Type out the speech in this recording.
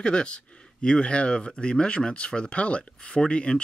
Look at this. You have the measurements for the pallet, 40